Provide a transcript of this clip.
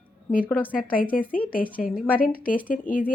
మీరు కూడా ఒకసారి ట్రై చేసి టేస్ట్ చేయండి. మరిన్ని టేస్టీ ఈజీ.